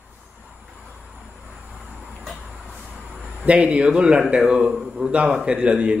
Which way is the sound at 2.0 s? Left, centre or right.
Centre.